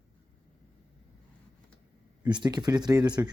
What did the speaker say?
Üstteki filtreyi de söküyoruz.